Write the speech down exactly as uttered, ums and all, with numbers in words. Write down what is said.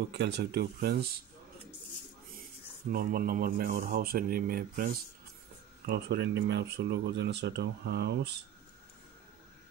खेल सकते हो friends normal number में और हाउस एंट्री में। फ्रेंड्स, हाउस और एंट्री में आप सब लोगों को देना चाहता हूँ हाउस।